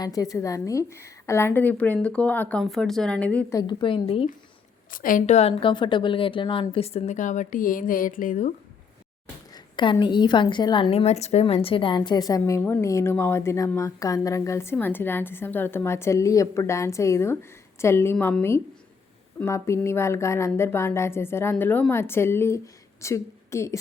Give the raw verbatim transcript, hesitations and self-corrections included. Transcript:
Dance చేసేదాన్ని. అలాంటిది ఇప్పుడు ఎందుకో ఆ కంఫర్ట్ జోన్ అనేది తగ్గిపోయింది. ఏంటో అన్కంఫర్టబుల్గా ఎట్లనో అనిపిస్తుంది కాబట్టి ఏం చేయట్లేదు. కానీ ఈ ఫంక్షన్లో అన్నీ మర్చిపోయి మంచిగా డ్యాన్స్ చేసాం మేము. నేను, మా వదిన, మా అక్క అందరం కలిసి మంచిగా డ్యాన్స్ చేసాం. తర్వాత మా చెల్లి ఎప్పుడు డ్యాన్స్ చేయదు. చెల్లి, మమ్మీ, మా పిన్ని వాళ్ళు కానీ అందరు బాగా డ్యాన్స్ చేశారు. అందులో మా చెల్లి చుక్కి.